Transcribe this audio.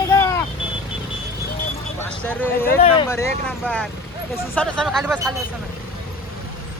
बादशाह रे, एक नंबर, एक नंबर. ए, सुसाने, खाली बस, खाली बस.